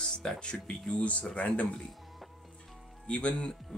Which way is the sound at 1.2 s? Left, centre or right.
Left.